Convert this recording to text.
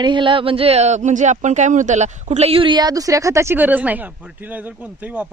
आणि ह्याला म्हणजे आपण काय म्हणू त्याला, कुठला युरिया दुसऱ्या खताची गरज नाही. फर्टिलायझर कोणतंही.